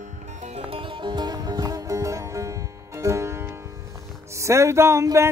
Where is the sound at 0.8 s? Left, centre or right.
Right.